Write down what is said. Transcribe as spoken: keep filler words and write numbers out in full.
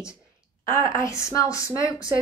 I, I smell smoke, so.